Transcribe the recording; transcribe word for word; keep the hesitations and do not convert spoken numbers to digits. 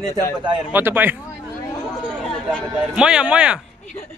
Oh, tempat air. Moya, moya.